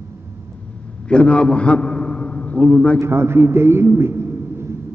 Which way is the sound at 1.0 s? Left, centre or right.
Centre.